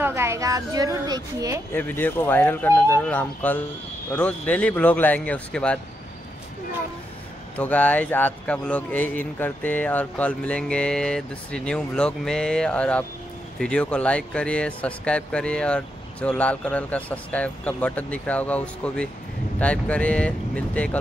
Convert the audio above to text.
आएगा, आप जरूर देखिए। ये वीडियो को वायरल करना ज़रूर। हम कल रोज़ डेली ब्लॉग लाएंगे उसके बाद। तो गाइज आज का ब्लॉग यही इन करते हैं और कल मिलेंगे दूसरी न्यू ब्लॉग में। और आप वीडियो को लाइक करिए, सब्सक्राइब करिए और जो लाल कलर का सब्सक्राइब का बटन दिख रहा होगा उसको भी टाइप करिए। मिलते हैं कल।